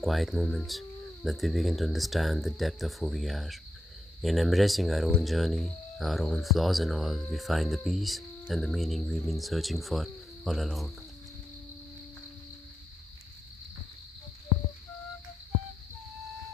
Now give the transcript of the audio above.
Quiet moments that we begin to understand the depth of who we are. In embracing our own journey, our own flaws and all, we find the peace and the meaning we've been searching for all along.